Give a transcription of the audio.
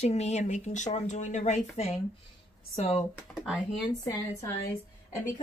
Me and making sure I'm doing the right thing. So I hand sanitize, and because